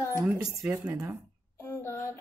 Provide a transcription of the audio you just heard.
Он бесцветный, да? Да.